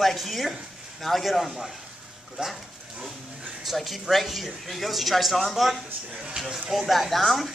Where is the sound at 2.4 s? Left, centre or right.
Centre.